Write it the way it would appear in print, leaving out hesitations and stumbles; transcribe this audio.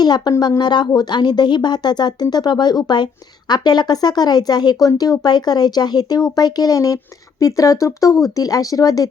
आपण बघणार आहोत आणि दही भाताचा अत्यंत प्रभावी उपाय आपल्याला कसा करायचा आहे, कोणते उपाय करायचे आहे, ते उपाय केल्याने पित्र तृप्त होतील, आशीर्वाद देतील.